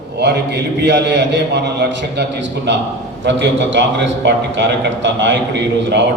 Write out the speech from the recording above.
వారి గెలిపియాలి, అదే మన లక్ష్యంగా తీసుకున్న ప్రతి ఒక్క కాంగ్రెస్ పార్టీ కార్యకర్త నాయకుడు ఈరోజు రావడం.